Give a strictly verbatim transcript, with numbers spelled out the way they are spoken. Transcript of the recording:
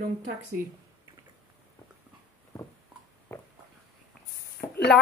Taxi.